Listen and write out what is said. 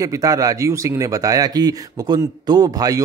के पिता राजीव सिंह ने बताया कि मुकुंद दो भाइयों।